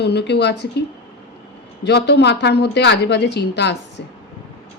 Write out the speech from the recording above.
অন্য কেউ আছে কি? যত মাথার মধ্যে আজে বাজে চিন্তা আসছে।